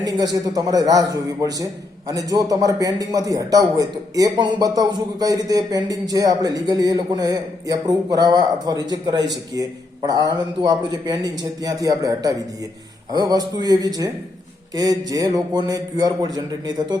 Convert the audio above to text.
Pending હશે તો તમારે રાહ જોવી પડશે અને જો તમારે પેન્ડિંગમાંથી હટાવવું હોય તો એ પણ હું બતાવું છું કે કઈ રીતે પેન્ડિંગ છે આપણે લીગલી એ લોકોને એપ્રુવ કરાવવા અથવા રિજેક્ટ કરાવી શકીએ. પણ પરંતુ આપણું જે પેન્ડિંગ છે ત્યાંથી આપણે હટાવી દઈએ. હવે વસ્તુ એવી છે કે જે લોકોને QR code generate નહીં થતો.